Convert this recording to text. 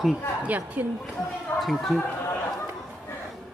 Yeah, Thiên Thiên Cung.